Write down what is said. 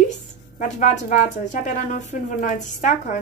Warte, warte, warte. Ich habe ja dann nur 95 Starcoins.